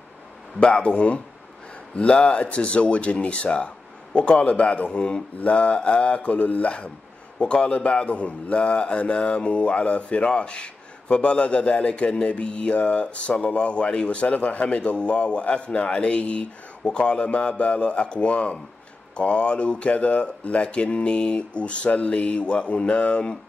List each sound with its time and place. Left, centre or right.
0.6 s speech: left